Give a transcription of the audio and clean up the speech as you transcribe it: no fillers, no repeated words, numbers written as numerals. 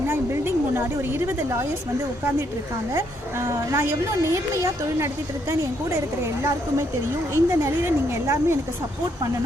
Building முன்னாடி ஒரு 20 lawyers வந்து உட்காந்துட்டு இருக்காங்க. நான் எவ்வளோ நேர்மையாக தொழில் நடத்திட்டு இருக்கேன்னு என் கூட இருக்கிற எல்லாருக்குமே தெரியும். இந்த நிலையில நீங்கள் எல்லாருமே எனக்கு சப்போர்ட் பண்ணணும்.